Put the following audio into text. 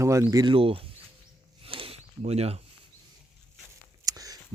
성한 밀로 뭐냐.